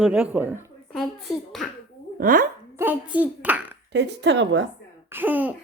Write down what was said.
소리야 그거는? 대치타. 어? 대치타. 대치타가 뭐야?